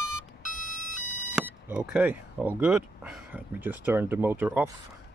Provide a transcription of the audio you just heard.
Okay, all good. Let me just turn the motor off.